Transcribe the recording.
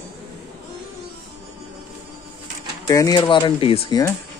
10 year warranty इसकी है।